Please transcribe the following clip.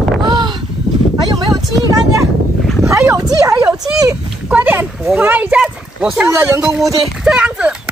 啊，还有没有气？看见？还有气，还有气！快点拍一下。我试一下人工呼吸。这样子。